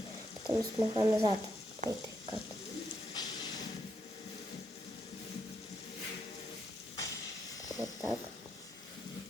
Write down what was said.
Потом смогла назад пройти карту. Вот так.